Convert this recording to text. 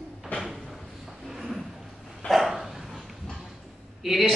It is.